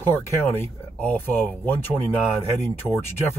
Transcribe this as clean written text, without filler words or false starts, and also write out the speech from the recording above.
Clark County off of 129 heading towards Jefferson.